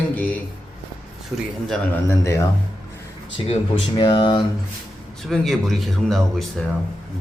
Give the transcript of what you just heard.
수변기 수리 현장을 왔는데요. 지금 보시면 수변기에 물이 계속 나오고 있어요.